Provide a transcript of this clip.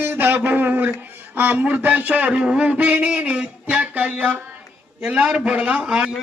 தபூர் அமிர்த ஸ்வரூபிணி நித்ய கல்யாண. எல்லாரும் போடலாம்.